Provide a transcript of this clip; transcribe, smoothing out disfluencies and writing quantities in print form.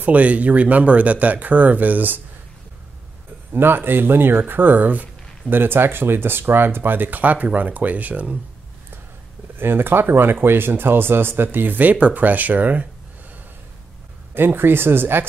Hopefully you remember that that curve is not a linear curve, that it's actually described by the Clapeyron equation. And the Clapeyron equation tells us that the vapor pressure increases